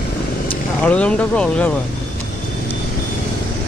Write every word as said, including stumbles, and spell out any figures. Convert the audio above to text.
ଆଳୁଦମଟା ପୁରା ଅଲଗା ପ୍ରକାର।